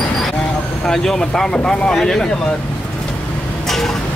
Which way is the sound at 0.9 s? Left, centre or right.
Centre.